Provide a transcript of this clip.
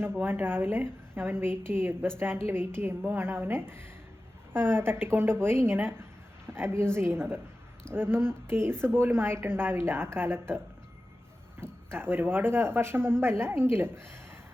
പോകാൻ രാവിലെ അവൻ വെയിറ്റ് ചെയ്യും, ബസ് സ്റ്റാൻഡിൽ വെയിറ്റ് ചെയ്യുമ്പോൾ ആണ് അവനെ തട്ടിക്കൊണ്ട് പോയി ഇങ്ങനെ അബ്യൂസ് ചെയ്യുന്നത്. അതൊന്നും കേസ് പോലും ആയിട്ടുണ്ടാവില്ല ആ കാലത്ത്, ഒരുപാട് വർഷം മുമ്പല്ല എങ്കിലും.